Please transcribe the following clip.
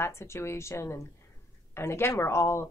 That situation. And again, we're all